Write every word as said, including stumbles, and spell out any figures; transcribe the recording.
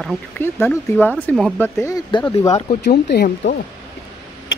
रहा हूँ, क्योंकि दर दीवार से मोहब्बत है, दर दीवार को चूमते हैं हम तो।